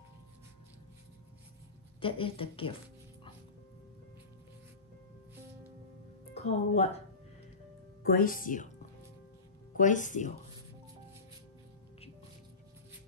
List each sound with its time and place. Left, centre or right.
2.0 s speech: centre
6.3 s speech: centre
8.0 s speech: left
9.8 s speech: left